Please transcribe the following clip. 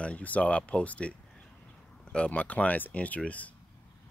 You saw I posted my client's interest.